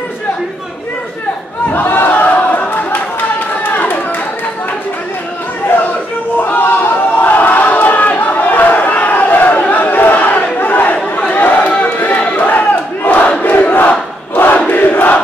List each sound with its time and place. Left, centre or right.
1.7 s crowd: left
3.7 s a sound: left
5.7 s chatter: left
11.8 s battle cry: left
14.7 s crowd: left